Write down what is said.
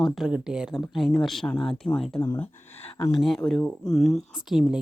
Order കിട്ടിയായിരുന്നു. അപ്പോൾ കഴിഞ്ഞ വർഷമാണ് ആദ്യമായിട്ട് നമ്മൾ അങ്ങനെ ഒരു സ്കീമിലേക്ക്.